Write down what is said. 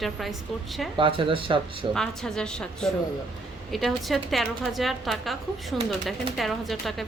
এটার প্রাইস পড়ছে 5700। 5700। এটা হচ্ছে 13,000 টাকা। খুব সুন্দর, দেখেন 13,000 টাকা।